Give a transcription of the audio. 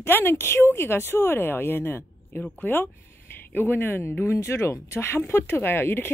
일단은 키우기가 수월해요. 얘는 이렇고요. 요거는 눈주름. 저 한 포트가요. 이렇게